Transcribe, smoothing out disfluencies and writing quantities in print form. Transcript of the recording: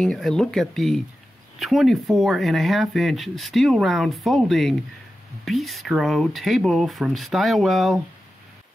A look at the 24.5 inch steel round folding bistro table from Stylewell.